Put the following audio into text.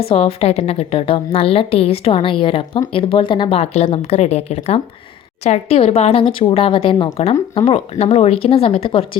സോഫ്റ്റായിട്ട് തന്നെ കിട്ടും കേട്ടോ. നല്ല ടേസ്റ്റുമാണ് ഈ ഒരു അപ്പം. ഇതുപോലെ തന്നെ ബാക്കിയുള്ളത് നമുക്ക് റെഡിയാക്കി എടുക്കാം. ചട്ടി ഒരുപാട് അങ്ങ് ചൂടാവാതെ നോക്കണം. നമ്മൾ ഒഴിക്കുന്ന സമയത്ത് കുറച്ച്